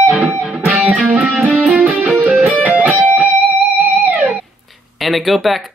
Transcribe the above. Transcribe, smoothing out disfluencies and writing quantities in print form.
And I go back